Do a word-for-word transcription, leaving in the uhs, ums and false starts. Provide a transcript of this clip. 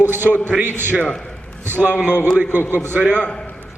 двохсотріччя славного Великого Кобзаря.